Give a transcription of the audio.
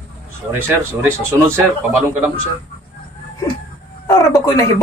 Sorry, sir, sorry. Sa sunod, sir, pabalong ka na mo, sir. Ara ba ko'y nahibaw?